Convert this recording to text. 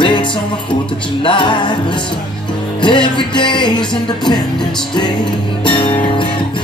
It's on the 4th of July, but every day is Independence Day.